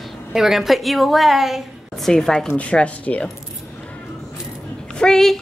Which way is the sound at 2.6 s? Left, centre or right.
Left.